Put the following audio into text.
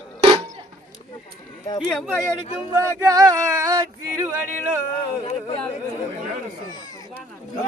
எம்மா எடுக்கும் திருவடிலோ.